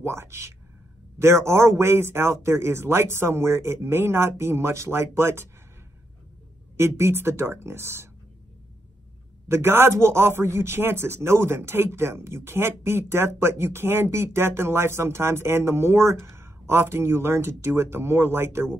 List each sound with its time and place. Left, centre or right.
0.0 s speech: right
6.8 s speech: right
9.5 s speech: right